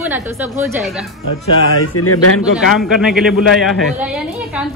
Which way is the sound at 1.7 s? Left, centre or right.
Left.